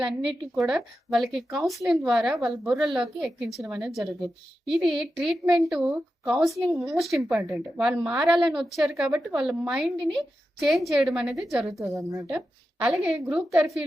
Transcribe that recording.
అన్నిటి కూడా వాళ్ళకి కౌన్సిలింగ్ ద్వారా వాళ్ళ బుర్రల్లోకి ఎక్కించడం అనేది జరుగుతుంది. ఇది treatment counselling most important. వాళ్ళు మారాలని వచ్చారు కాబట్టి వాళ్ళ మైండ్ని చేంజ్ చేయడం అనేది జరుగుతుంది అనమాట. అలాగే గ్రూప్ థెరపీ.